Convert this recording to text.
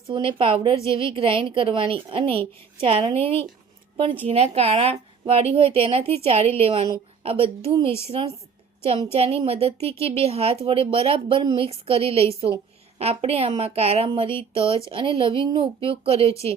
વસ્તુને પાવડર જેવી ગ્રાઇન્ડ કરવાની અને ચાળણીની પણ ઝીણા કાળાવાળી હોય તેનાથી ચાળી લેવાનું. આ બધું મિશ્રણ ચમચાની મદદથી કે બે હાથ વડે બરાબર મિક્સ કરી લઈશું. આપણે આમાં કાળા મરી, તજ અને લવિંગનો ઉપયોગ કર્યો છે.